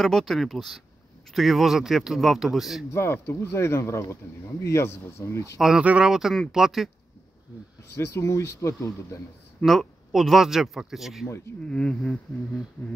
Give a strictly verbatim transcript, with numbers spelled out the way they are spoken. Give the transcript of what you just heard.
Вработени плюс, што ги возат тие два автобуси. Два автобуса, еден вработен имам и јас возам лично. А на тој вработен плати? Све сум му исплатил до денес. На, од ваш џеб фактички. Од мој џеб. Мгм, мгм, мгм.